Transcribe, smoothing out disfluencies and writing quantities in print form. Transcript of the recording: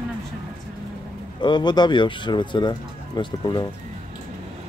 N-am șervețele. Vă dau eu și șervețele, nu este o problemă.